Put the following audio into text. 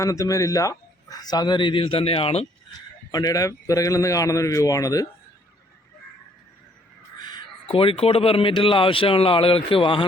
വാഹനത്തിന്മേലില്ല, സാധാ രീതിയിൽ തന്നെയാണ്. വണ്ടിയുടെ പിറകിൽ നിന്ന് കാണുന്നൊരു വ്യൂ ആണത്. കോഴിക്കോട് പെർമിറ്റുള്ള ആവശ്യമുള്ള ആളുകൾക്ക് വാഹനം.